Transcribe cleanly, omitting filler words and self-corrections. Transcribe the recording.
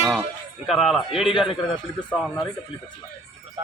ఇంకా రాలా. ఏడీ గారిని ఇక్కడ పిలిపిస్తామన్నారు, ఇంకా పిలిపించాల.